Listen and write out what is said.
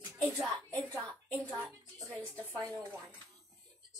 Aim shot, aim shot, aim shot. Okay, this is the final one.